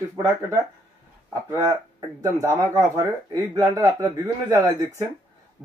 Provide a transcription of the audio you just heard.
Product এটা আপনারা একদম ধামাকা অফারে এই ব্র্যান্ডের আপনারা বিভিন্ন জায়গায় দেখছেন।